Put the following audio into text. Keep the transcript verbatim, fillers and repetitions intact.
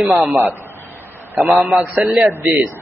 Maammaak kama maammaaksallee addees.